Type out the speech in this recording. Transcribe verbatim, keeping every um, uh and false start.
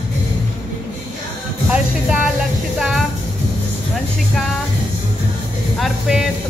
Harshita, Lakshita, Vanshika, Arpit.